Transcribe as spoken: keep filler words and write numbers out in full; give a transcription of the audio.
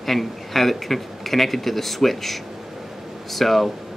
and have it con- connected to the switch. So.